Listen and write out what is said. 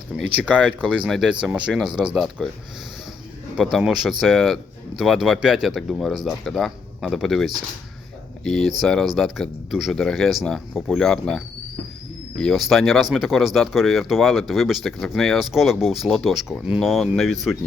І чекають, коли знайдеться машина з роздаткою. Тому що це 225, я так думаю, роздатка, да? Надо подивитися. І ця роздатка дуже дорогезна, популярна. І останній раз ми таку роздатку рятували, то, вибачте, так в неї осколок був з ладошку, але не відсутній.